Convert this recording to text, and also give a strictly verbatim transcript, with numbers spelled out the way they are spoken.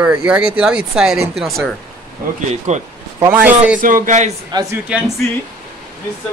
You are getting a bit silent, you know, sir. Okay, cut. For my safety. so, So guys, as you can see, Mister